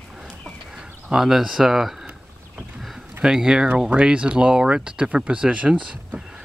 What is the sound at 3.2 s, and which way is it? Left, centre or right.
Speech, centre.